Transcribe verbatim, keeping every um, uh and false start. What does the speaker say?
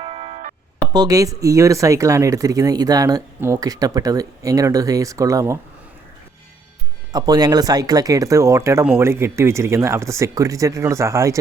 അപ്പോൾ ഗെയ്സ്, ഈ ഒരു സൈക്കിളാണ് എടുത്തിരിക്കുന്നത്. ഇതാണ് മോക്ക് ഇഷ്ടപ്പെട്ടത്. എങ്ങനെയുണ്ട് ഗെയ്സ്, കൊള്ളാമോ? അപ്പോൾ ഞങ്ങൾ സൈക്കിളൊക്കെ എടുത്ത് ഓട്ടോയുടെ മുകളിൽ കെട്ടി വെച്ചിരിക്കുന്നത്. അവിടുത്തെ സെക്യൂരിറ്റി ചേട്ടനോട് സഹായിച്ച.